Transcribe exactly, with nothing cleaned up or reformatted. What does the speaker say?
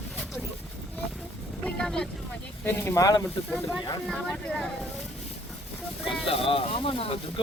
சரி, நீங்க மாலை மட்டும் போட்டுருங்க. கல்லா? துர்கா.